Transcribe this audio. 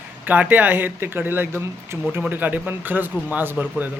काटे आहेत ते कडेला एकदम मोठे मोठे काटे, पण खरंच खूप मांस भरपूर आहे.